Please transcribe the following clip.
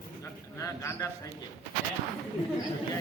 ના, ગાંડા થઈ ગયા.